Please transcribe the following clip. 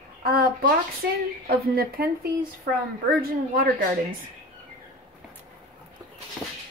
A box in of Nepenthes from Burgeon Water Gardens.